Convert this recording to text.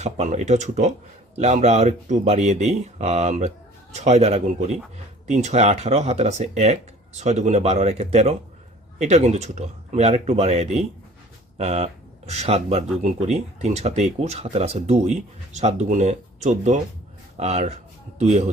56, এটাও ছোটো। তাহলে আমরা আর একটু বাড়িয়ে দিই, আমরা 6 দ্বারা গুণ করি, 3 6 18, হাতের আছে 1, 6 দুগুণে 12 আর 1 13, এটাও কিন্তু ছোটো। আমি আরেকটু বাড়িয়ে দিই, 7 বার দুগুণ করি, 3 7 21, হাতের আছে 2, 7 দুগুণে 14 আর 2।